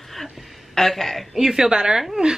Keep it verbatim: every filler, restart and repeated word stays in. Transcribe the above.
Okay. You feel better?